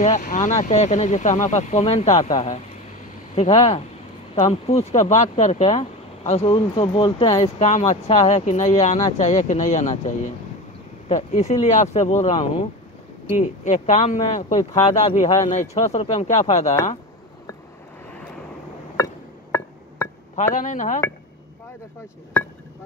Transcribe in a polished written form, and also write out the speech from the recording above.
है, आना चाहिए कि नहीं, जैसे हमारे पास कमेंट आता है, ठीक है, तो हम पूछ कर बात करके और उनसे बोलते हैं इस काम अच्छा है कि नहीं, आना चाहिए कि नहीं आना चाहिए। तो इसीलिए आपसे बोल रहा हूँ कि एक काम में कोई फ़ायदा भी है नहीं। 600 रुपये में क्या फ़ायदा है? फ़ायदा नहीं ना है।